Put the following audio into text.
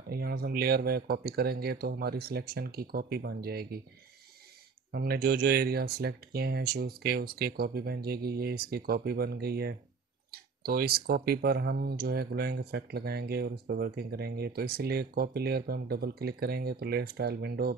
यहाँ से हम layer bye copy करेंगे तो हमारी सिलेक्शन की कॉपी बन जाएगी। हमने जो जो एरिया सेलेक्ट किए हैं शूज़ के, उसकी कॉपी बन जाएगी। ये इसकी कॉपी बन गई है। तो इस कॉपी पर हम जो है ग्लोइंग इफेक्ट लगाएंगे और उस पर वर्किंग करेंगे। तो इसलिए कॉपी लेयर पर हम डबल क्लिक करेंगे तो layer style window.